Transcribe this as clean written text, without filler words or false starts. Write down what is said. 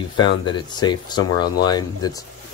You found that it's safe somewhere online that's